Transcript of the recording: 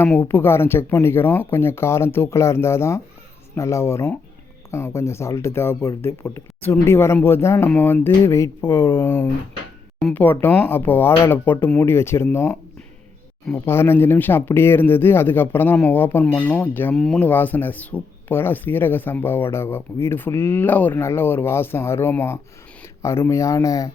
நம்ம உப்பு காரம் செக் பண்ணிக்கிறோம். கொஞ்சம் காரம் தூக்கலாக இருந்தால் தான் நல்லா வரும். கொஞ்சம் சால்ட்டு தேவைப்படுது போட்டு சுண்டி வரும்போது தான் நம்ம வந்து வெயிட் போட்டோம். அப்போ வாழலை போட்டு மூடி வச்சுருந்தோம். நம்ம 15 நிமிஷம் அப்படியே இருந்தது. அதுக்கப்புறம் தான் நம்ம ஓப்பன் பண்ணோம். ஜம்முன்னு வாசனை சூப்பராக சீரக சம்பாவோட வீடு ஃபுல்லாக ஒரு நல்ல ஒரு வாசம், அரோமா, அருமையான.